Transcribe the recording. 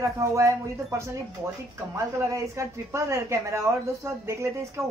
रखा हुआ है। मुझे तो पर्सनली बहुत ही कमाल का लगा है इसका triple rear camera. और दोस्तों देख लेते हैं इसका।